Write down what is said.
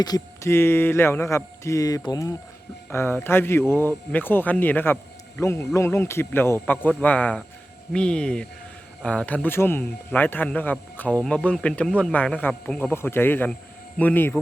คลิปที่แล้วนะครับ ที่ผม ถ่ายวิดีโอแมคโครคันนี้นะครับ ลงคลิปแล้วปรากฏว่ามี ท่านผู้ชมหลายท่านนะครับ เขามาเบิ่งเป็นจำนวนมากนะครับ ผมก็บ่เข้าใจคือกันมื้อนี้ผม